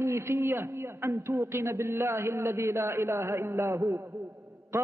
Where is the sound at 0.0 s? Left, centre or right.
Right.